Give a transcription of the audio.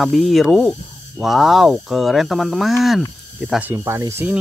Biru. Wow, keren teman-teman. Kita simpan di sini.